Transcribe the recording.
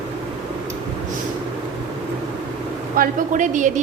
অল্প করে দিয়ে।